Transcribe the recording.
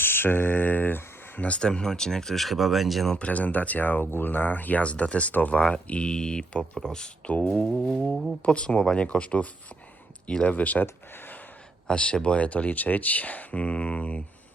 Następny odcinek to już chyba będzie no, prezentacja ogólna, jazda testowa i po prostu podsumowanie kosztów, ile wyszedł. Aż się boję to liczyć.